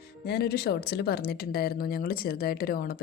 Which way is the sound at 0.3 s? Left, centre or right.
Left.